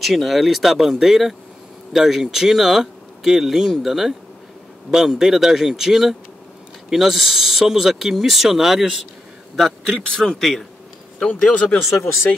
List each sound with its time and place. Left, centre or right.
0.0 s speech: centre
9.9 s speech: centre
10.4 s speech: centre
11.5 s speech: left